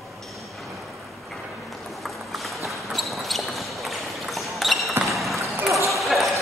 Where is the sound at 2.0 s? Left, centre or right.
Centre.